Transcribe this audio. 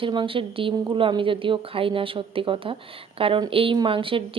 মাংসের ডিমগুলো আমি যদিও খাই না সত্যি কথা, কারণ এই মাংসের।